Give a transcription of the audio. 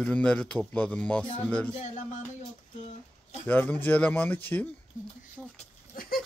Ürünleri topladım, mahsulleri. Yardımcı elemanı yoktu. Yardımcı elemanı kim?